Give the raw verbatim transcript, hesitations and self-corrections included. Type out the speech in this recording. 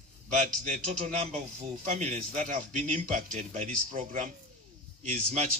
But the total number of families that have been impacted by this program is much.